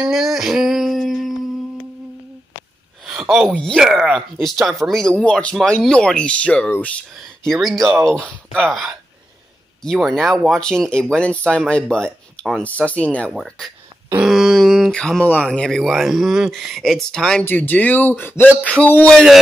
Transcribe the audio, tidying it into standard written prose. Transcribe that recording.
Oh yeah! It's time for me to watch my naughty shows. Here we go. You are now watching It Went Inside My Butt on Sussy Network. Come along, everyone. It's time to do the quiz.